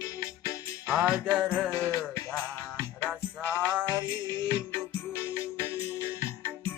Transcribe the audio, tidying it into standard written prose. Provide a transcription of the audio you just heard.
agar reda rasa rinduku.